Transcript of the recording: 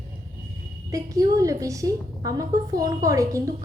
তা কী হলো পিসি? আমাকেও ফোন করে কিন্তু।